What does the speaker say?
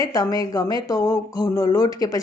તમે ગમે તો ઘઉંનો લોટ કે પછી